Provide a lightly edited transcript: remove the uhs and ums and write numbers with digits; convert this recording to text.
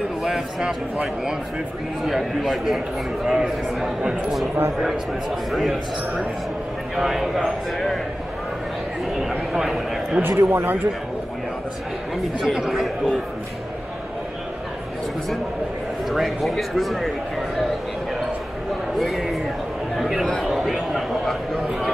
The last comp was like 150. I'd do like 125. 125. Would you do 100? Let me check real quick. Exquisite? Durant Gold Exquisite? Yeah.